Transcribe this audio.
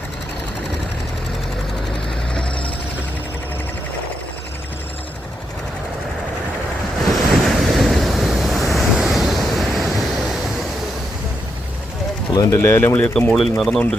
അതിന്റെ ലേലവിളിയൊക്കെ മുകളിൽ നടന്നുകൊണ്ട്.